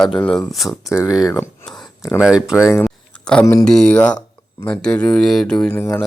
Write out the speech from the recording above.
Channel subscribe ചെയ്യണം. നിങ്ങളുടെ അഭിപ്രായങ്ങൾ കമൻറ്റ് ചെയ്യുക. മറ്റൊരു വീഡിയോ ആയിട്ട് വീണ്ടും കാണാം.